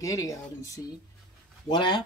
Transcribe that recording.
Spaghetti out and see what happens.